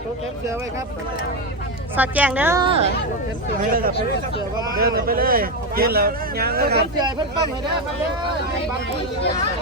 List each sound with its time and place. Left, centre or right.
2.0 s a woman's voice: centre
3.7 s speech: right